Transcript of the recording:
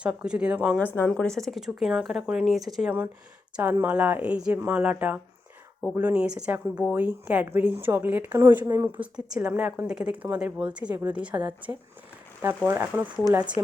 সব কিছু দিয়ে গঙ্গা স্নান করে এসেছে, কিছু কেনাকাটা করে নিয়ে এসেছে, যেমন চাঁদমালা, এই যে মালাটা, ওগুলো নিয়ে এসেছে। এখন বই, ক্যাডবেরি, চকলেট, কারণ ওই সময় আমি উপস্থিত ছিলাম না, এখন দেখে দেখে তোমাদের বলছি যেগুলো দিয়ে সাজাচ্ছে। তারপর এখনও ফুল আছে।